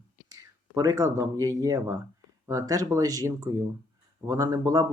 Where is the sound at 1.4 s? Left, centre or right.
Centre.